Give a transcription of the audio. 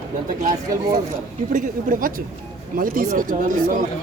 ఎంత classical model sir. ఇప్పుడు ఇవ్వచ్చు, మళ్ళీ తీసుకోవచ్చు.